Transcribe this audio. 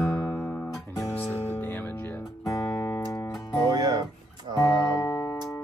And you haven't said the damage yet. Oh yeah.